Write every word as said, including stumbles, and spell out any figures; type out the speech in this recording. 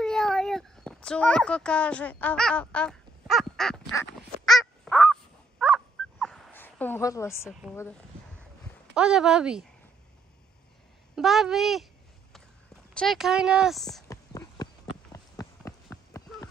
Cuko kaže, av, av, av. Umorila se hodat. Ode, babi. Babi! Čekaj nas.